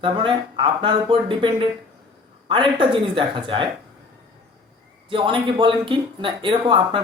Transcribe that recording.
তার মানে আপনার উপর ডিপেন্ডেন্ট। আরেকটা জিনিস দেখা যায় যে অনেকে বলেন কি না, এরকম আপনার।